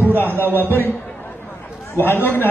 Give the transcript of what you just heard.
Idhaahdaa waa beri waxaan ognahay.